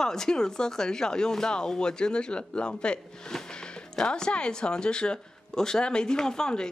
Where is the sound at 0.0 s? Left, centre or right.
Centre.